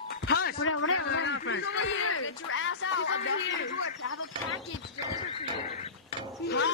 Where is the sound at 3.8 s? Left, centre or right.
Left.